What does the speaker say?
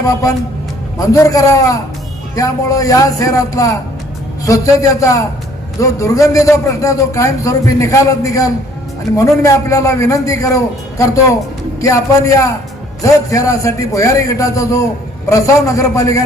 आपण मंजूर करावा. त्यामुळं या शहरातला स्वच्छतेचा जो दुर्गंधीचा प्रश्न आहे, तो कायमस्वरूपी निकालात निघाल. आणि म्हणून मी आपल्याला विनंती करतो की आपण या जत शहरासाठी भुयारी गटाचा जो प्रस्ताव नगरपालिका.